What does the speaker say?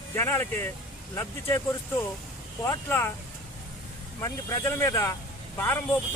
జనాలకి లబ్ధి చేకూరుస్తూ కోట్ల మంది ప్రజల మీద భారం మోపుతూ.